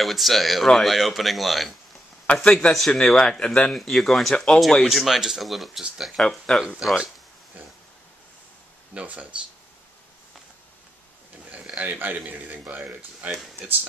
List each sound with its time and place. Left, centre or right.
0.0 s speech: centre
2.3 s speech: centre
6.1 s speech: centre
8.9 s speech: right
11.7 s speech: right